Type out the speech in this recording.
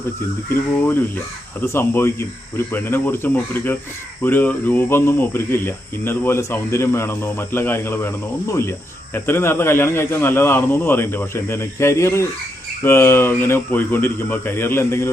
ചിന്തിക്കൽ പോലും ഇല്ല. അത് സംഭവിക്കും. ഒരു പെണ്ണിനെ കുറിച്ച് മൂപ്പർക്ക് ഒരു രൂപമൊന്നും മൂപ്പർക്കില്ല. ഇന്നതുപോലെ സൗന്ദര്യം വേണമെന്നോ മറ്റുള്ള കാര്യങ്ങൾ വേണമെന്നോ ഒന്നുമില്ല. എത്രയും നേരത്തെ കല്യാണം കഴിച്ചാൽ നല്ലതാണെന്നൊന്ന് പറയുന്നുണ്ട്. പക്ഷേ എന്താണ് കരിയർ ഇങ്ങനെ പോയിക്കൊണ്ടിരിക്കുമ്പോൾ കരിയറിൽ എന്തെങ്കിലും